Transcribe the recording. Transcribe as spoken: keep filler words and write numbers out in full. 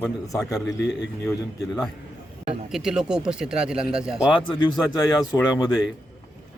आपण साकारलेली एक नियोजन केलेलं आहे. किती लोक उपस्थित राहतील अंदाजे आज? पाच दिवसाच्या या सोहळ्यामध्ये.